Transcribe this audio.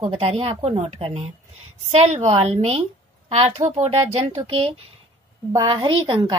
बता रही हूँ, आपको नोट करने हैं। सेल वॉल में आर्थ्रोपोडा जंतु के बाहरी कंकाल।